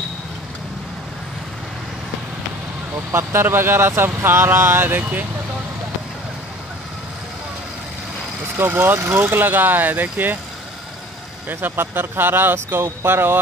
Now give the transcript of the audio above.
वो पत्थर वगैरह सब खा रहा है, देखिए उसको बहुत भूख लगा है। देखिए कैसा पत्थर खा रहा है, उसके ऊपर और।